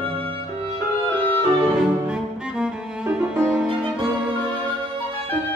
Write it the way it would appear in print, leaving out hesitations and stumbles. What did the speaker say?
(no speech)